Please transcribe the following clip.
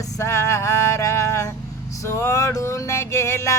सारा सोडून गेला.